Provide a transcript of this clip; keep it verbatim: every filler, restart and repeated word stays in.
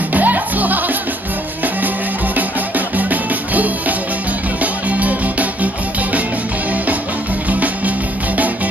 That's one.